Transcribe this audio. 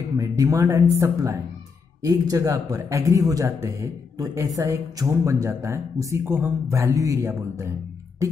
में demand and supply एक जगह पर एग्री हो जाते हैं तो ऐसा एक जोन बन जाता है, उसी को हम वैल्यू एरिया बोलते हैं। ठीक।